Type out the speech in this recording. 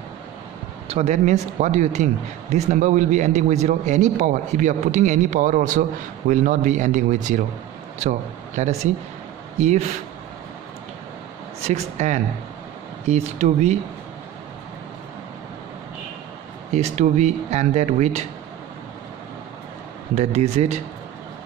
So that means, what do you think? This number will be ending with 0. Any power, if you are putting any power also, will not be ending with 0. So let us see, if 6n is to be ended with the digit